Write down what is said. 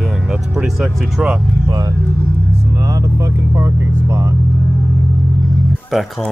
Doing. That's a pretty sexy truck, but it's not a fucking parking spot. Back home.